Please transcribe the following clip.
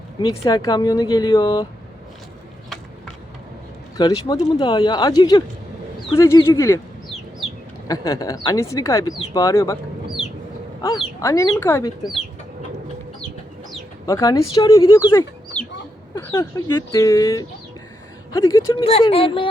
Mikser kamyonu geliyor. Karışmadı mı daha ya? Aa, civciv. Kuzey civciv geliyor. Annesini kaybetmiş, bağırıyor bak. Ah, anneni mi kaybettin? Bak annesi çağırıyor, gidiyor Kuzey. Gitti. Hadi götür mikserini.